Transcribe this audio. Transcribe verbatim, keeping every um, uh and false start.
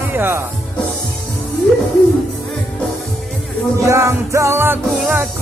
Iya. Yang tak laku-laku.